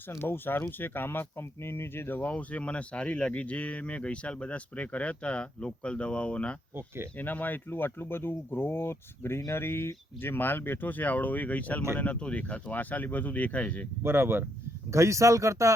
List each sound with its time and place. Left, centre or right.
0.1 s speech: left; by 6.6 s centre
6.7 s speech: right
7.2 s speech: left
14.0 s speech: right